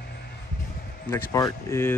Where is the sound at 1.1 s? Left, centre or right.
Centre.